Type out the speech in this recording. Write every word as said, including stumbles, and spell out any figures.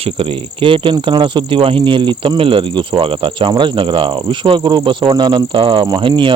ವೀಕ್ಷಕರೇ, K ten Kannada ಸುದ್ದಿವಾಹಿನಿಯಲ್ಲಿ ತಮ್ಮೆಲ್ಲರಿಗೂ ಸ್ವಾಗತ. ಚಾಮರಾಜನಗರ ವಿಶ್ವಗುರು ಬಸವಣ್ಣನಂತಹ ಮಹನೀಯ.